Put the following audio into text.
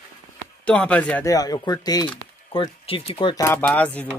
Então, rapaziada, aí, ó, eu cortei, tive que cortar a base do